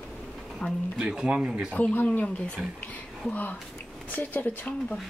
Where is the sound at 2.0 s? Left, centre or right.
Left.